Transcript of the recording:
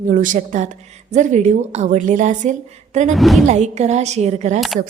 मिळू शकतात. जर व्हिडिओ आवडलेला असेल तर नक्की लाईक करा, शेअर करा.